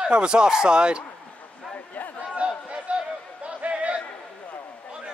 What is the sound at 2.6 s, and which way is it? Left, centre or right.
Chatter, right.